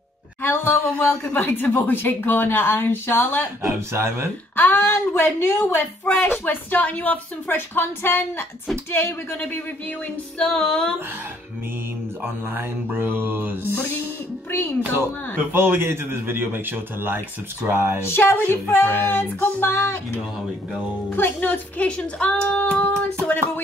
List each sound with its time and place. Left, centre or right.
0.4 s a sound: left
1.0 s speech: left
3.6 s speech: right
4.6 s speech: left
10.4 s speech: centre
12.2 s a man's voice: right
15.3 s a man's voice: right
18.0 s speech: left
21.2 s speech: left
23.2 s a sound: left